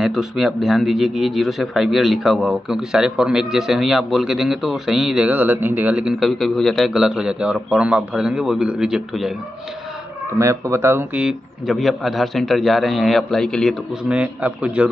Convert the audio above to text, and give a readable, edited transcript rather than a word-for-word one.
तो उसमें आप ध्यान दीजिए कि ये 0 से 5 ईयर लिखा हुआ हो, क्योंकि सारे फॉर्म एक जैसे हैं, आप बोल के देंगे तो वो सही ही देगा, गलत नहीं देगा। लेकिन कभी कभी हो जाता है गलत हो जाता है और फॉर्म आप भर देंगे वो भी रिजेक्ट हो जाएगा। तो मैं आपको बता दूं कि जब भी आप आधार सेंटर जा रहे हैं अप्लाई के लिए तो उसमें आपको ज़रूर।